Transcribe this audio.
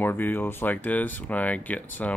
More videos like this when I get some.